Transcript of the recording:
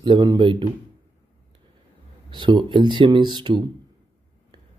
11 by 2. So LCM is 2.